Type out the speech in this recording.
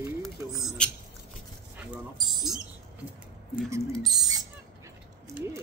Use on the run off. Yeah.